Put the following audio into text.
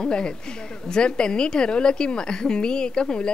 आहेत. जर त्यांनी ठरवलं की मी एका मुला.